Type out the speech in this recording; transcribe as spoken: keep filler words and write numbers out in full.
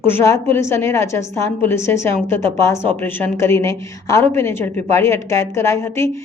Gujarat police અને રાજસ્થાન પોલીસે સંયુક્ત તપાસ ઓપરેશન કરીને આરોપીને ઝડપી પાડી અટકાયત કરાઈ હતી.